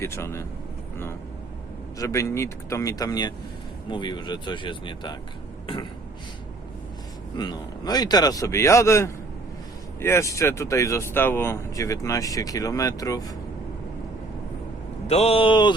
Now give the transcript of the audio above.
Pieczony. No. Żeby nikt kto mi tam nie mówił, że coś jest nie tak. No i teraz sobie jadę. Jeszcze tutaj zostało 19 km. Do